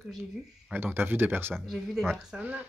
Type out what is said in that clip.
Que j'ai vues. Ouais, donc tu as vu des personnes. J'ai vu des personnes.